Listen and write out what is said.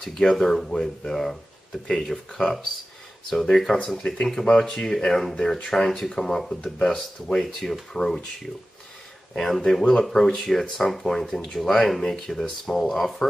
Together with the Page of Cups. So they constantly think about you and they're trying to come up with the best way to approach you. And they will approach you at some point in July and make you this small offer.